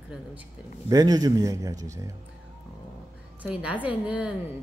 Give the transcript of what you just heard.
그런 음식들입니다. 메뉴 좀 이야기해 주세요. 저희 낮에는